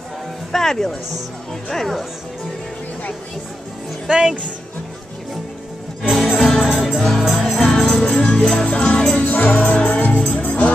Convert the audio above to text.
Fabulous. Fabulous. Thanks.